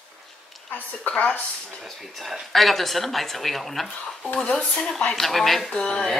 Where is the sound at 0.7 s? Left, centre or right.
Left.